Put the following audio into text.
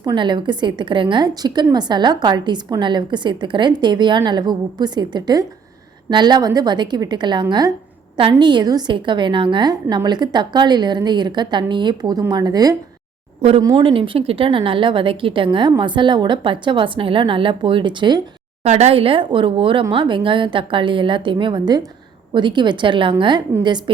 Spoon அளவுக்கு சேர்த்துக்கிறேங்க. Chicken masala 1/4 teaspoon அளவுக்கு சேர்த்துக்கிறேன். தேவையான அளவு உப்பு சேர்த்துட்டு நல்லா வந்து வதக்கி விட்டுக்கலாங்க. தண்ணி எதுவும் சேர்க்க வேணாங்க. நம்மளுக்கு தக்காளியிலேருந்து இருக்க தண்ணியே போதுமானது. ஒரு 3 நிமிஷம் கிட்ட நான் நல்லா வதக்கிட்டேங்க. மசாலாவோட பச்சை வாசனை எல்லாம் நல்லா போயிடுச்சு. கடாயில் ஒரு ஓரமாக வெங்காயம் தக்காளி எல்லாத்தையுமே வந்து ஒதுக்கி வச்சிடலாங்க. இந்த.